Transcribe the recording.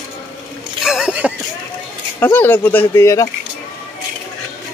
Asa nagpunta si Tia na?